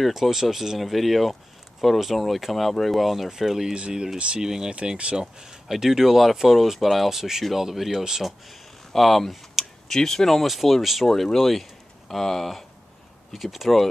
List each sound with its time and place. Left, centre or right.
0.0 s speech: centre
3.7 s speech: right
4.7 s speech: right
5.1 s speech: centre
8.2 s a sound: centre
9.9 s speech: centre